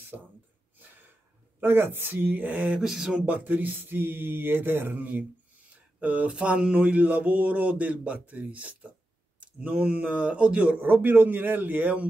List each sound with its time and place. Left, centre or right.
0.1 s speech: centre
1.6 s mantra: right
2.8 s speech: centre
3.3 s mantra: right